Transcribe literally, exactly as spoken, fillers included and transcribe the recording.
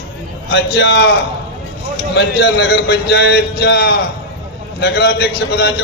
आजच्या मंचर नगरपंचायतच्या नगराध्यक्षपदाच्या.